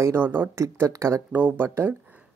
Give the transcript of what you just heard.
Or not, click that connect now button.